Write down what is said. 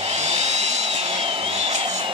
(no speech)